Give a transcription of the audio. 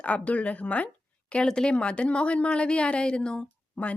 അബ്ദുൾ റഹ്മാൻ. കേരളത്തിലെ മദൻ മോഹൻ മാളവ്യ ആരായിരുന്നു?